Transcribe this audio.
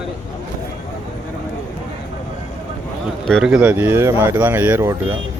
இப்போ இருக்குது அதே மாதிரி தாங்க ஏர் ஓட்டுது.